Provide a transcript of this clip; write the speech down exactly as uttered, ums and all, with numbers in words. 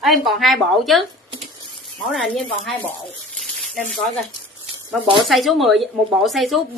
Ê, em còn hai bộ chứ. Mẫu này như em còn hai bộ. Em coi coi. Một bộ size số mười, một bộ size số.